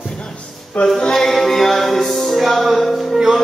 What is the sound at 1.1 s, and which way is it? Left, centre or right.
Music, centre.